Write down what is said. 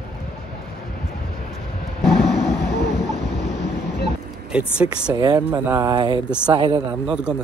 It's 6 a.m. and I decided I'm not gonna